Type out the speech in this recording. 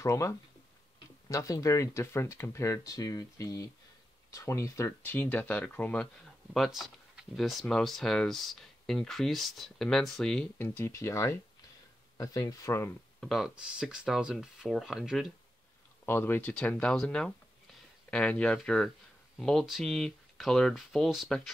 Chroma. Nothing very different compared to the 2013 DeathAdder Chroma, but this mouse has increased immensely in DPI. I think from about 6,400 all the way to 10,000 now. And you have your multi-colored full spectrum.